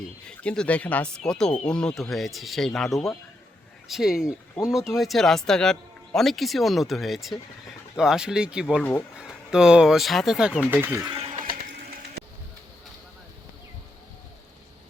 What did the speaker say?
কিন্তু দেখেন আজ কত উন্নত হয়েছে সেই নাডোবা, সেই উন্নত হয়েছে রাস্তাঘাট, অনেক কিছু উন্নত হয়েছে। তো আসলেই কি বলবো, তো সাথে থাকুন দেখি।